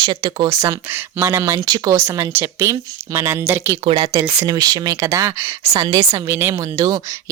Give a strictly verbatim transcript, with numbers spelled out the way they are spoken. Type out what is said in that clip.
భవిష్యత్తు కోసం, మన మంచి కోసం అని చెప్పి మనందరికీ కూడా తెలిసిన విషయమే కదా. సందేశం వినే ముందు.